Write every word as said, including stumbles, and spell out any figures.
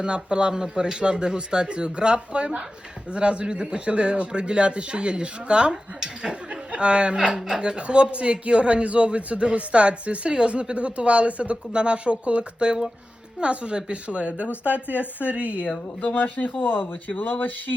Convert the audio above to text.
Вона плавно перейшла в дегустацію граппи. Зразу люди почали оприділяти, що є ліжка. Ем, Хлопці, які організовують цю дегустацію, серйозно підготувалися до, до нашого колективу. У нас вже пішли дегустація сирів, домашніх овочів, лавашів.